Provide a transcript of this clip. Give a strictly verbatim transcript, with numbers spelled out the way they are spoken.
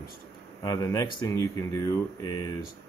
Uh, the next thing you can do is